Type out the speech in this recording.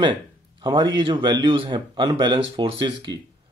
में हमारी ये जो वैल्यूज हैं अनबैलेंस्ड फोर्सेस की,